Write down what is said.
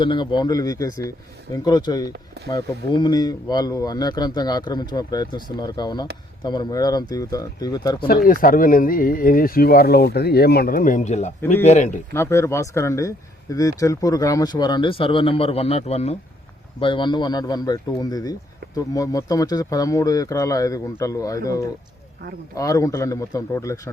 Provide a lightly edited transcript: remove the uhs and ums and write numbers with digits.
బౌండరీలు VKC encroach అయ్యి మా యొక్క భూమిని వాళ్ళు అన్యాక్రాంతంగా ఆక్రమించడానికి ప్రయత్నిస్తున్నారు. కావున తమరు మేడారం టీవీ తరపున. సార్, ఈ సర్వే అనేది ఏది శివారులో ఉంటుంది, ఏ మండలం, ఏం జిల్లా, మీ పేరేంటి? నా పేరు భాస్కర్ అండి. ఇది చెల్పూర్ గ్రామ శివారు అండి. సర్వే నెంబర్ 101/1, 101/2 ఉంది. ఇది మొత్తం వచ్చేసి 13 ఎకరాల 5 గుంటలు, 5 6 గుంటలు అండి మొత్తం టోటల్ ఎక్స్టెంట్.